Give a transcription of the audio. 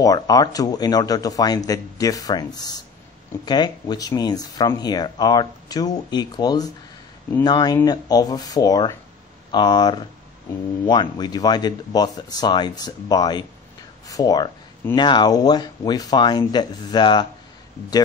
R2 in order to find the difference. Okay, which means from here R2 equals 9 over 4 R1. We divided both sides by 4. Now we find the